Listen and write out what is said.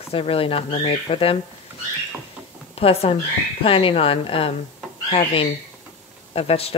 Because I'm really not in the mood for them. Plus, I'm planning on having a vegetable.